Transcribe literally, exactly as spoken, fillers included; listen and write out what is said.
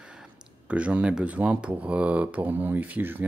que j'en ai besoin pour, euh, pour mon Wi-Fi. Je viens.